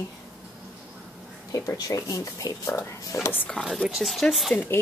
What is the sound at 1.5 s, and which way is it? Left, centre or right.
Speech, left.